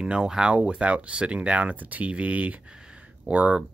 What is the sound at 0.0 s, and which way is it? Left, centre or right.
Speech, centre.